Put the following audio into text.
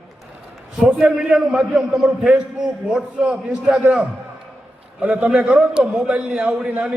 Social મીડિયાનું માધ્યમ તમારું Facebook, WhatsApp, Instagram, અને તમે કરો ને તો મોબાઈલની આવડી નાની.